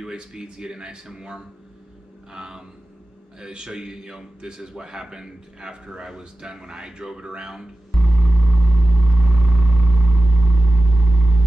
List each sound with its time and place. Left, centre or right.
0.1 s speech: right
7.9 s vehicle: centre